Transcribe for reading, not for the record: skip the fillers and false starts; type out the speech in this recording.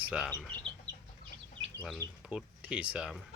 3 วันพุธที่ 3